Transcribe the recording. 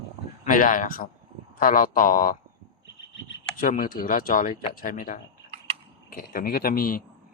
ไม่ได้นะครับ ถ้าเราต่อ เชื่อมมือถือแล้วจอเล็กจะใช้ไม่ได้ โอเคตรงนี้ก็จะมี